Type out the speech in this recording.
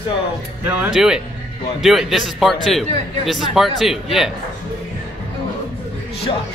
Do it. Do it. This is part two. This is part two. Yeah. Shot.